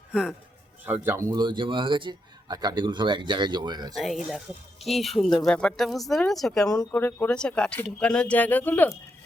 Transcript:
হ্যাঁ, সব জামগুলো জমা হয়ে গেছে, আর কাঠিগুলো সব এক জায়গায় জমে গেছে। এই দেখো কি সুন্দর ব্যাপারটা, বুঝতে পেরেছো কেমন করে করেছে কাঠি ঢোকানোর জায়গাগুলো।